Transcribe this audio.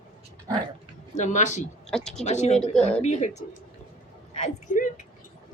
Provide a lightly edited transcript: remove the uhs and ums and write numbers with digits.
না মাসি। মাসি আইসক্রিমের গাড়ি। হয়েছে আইসক্রিম।